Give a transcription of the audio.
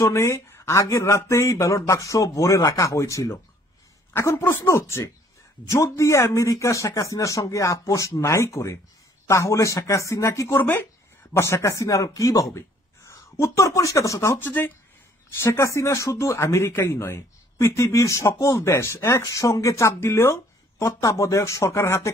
আগের রাতেই ব্যালট বাক্স ভরে রাখা হয়েছিল। এখন প্রশ্ন হচ্ছে, যদি আমেরিকা শেখ হাসিনার সঙ্গে আপোষ নাই করে, তাহলে শেখ হাসিনা কি করবে বা শেখ হাসিনার কি বা হবে? উত্তর পরিষ্কার দর্শক, তা হচ্ছে যে শেখ হাসিনা শুধু আমেরিকাই নয়, পৃথিবীর সকল দেশ একসঙ্গে চাপ দিলেও তত্ত্বাবধায়ক সরকারের হাতে।